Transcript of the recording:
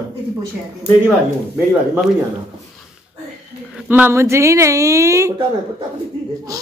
میری واری ہن، میری واری، میں وی نہیں آنا۔ ماموں جی نہیں۔ پتا میں، پتا اپنی دھی دے۔